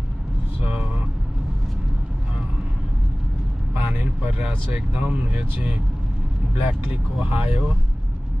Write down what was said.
सो पानी पनि परिरहेको छ एकदम। यो चाहिँ ब्ल्याक लिक ओहायो।